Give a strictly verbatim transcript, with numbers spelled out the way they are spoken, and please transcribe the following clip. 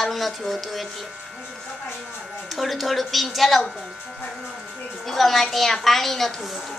સારું નથી હોતું, એટલે થોડું થોડું પીને ચલાવવું પડે. પીવા માટે અહીંયા પાણી નથી હોતું.